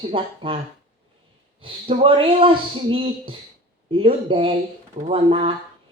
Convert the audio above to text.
Свята. Створила світ, людей вона.